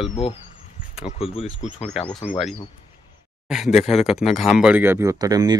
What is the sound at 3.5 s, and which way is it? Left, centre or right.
Speech, centre.